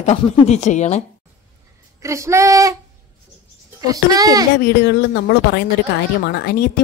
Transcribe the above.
Comment ചെയ്യണേ. കൃഷ്ണേ, ഒട്ടുമിക്ക എല്ലാ വീടുകളിലും നമ്മൾ പറയുന്നൊരു കാര്യമാണ് അനിയത്തി.